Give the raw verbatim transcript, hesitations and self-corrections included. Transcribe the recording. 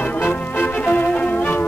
(no speech)